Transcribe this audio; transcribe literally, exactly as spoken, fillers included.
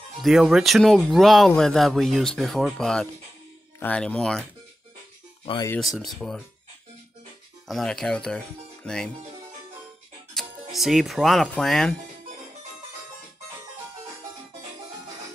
The original Rowlet that we used before, but not anymore. I use him for another character name. See, Piranha Plant.